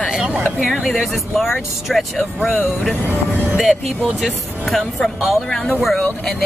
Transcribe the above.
And apparently there's this large stretch of road that people just come from all around the world and